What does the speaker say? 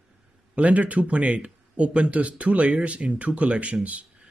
Blender 2.8 opened the two layers in two collections.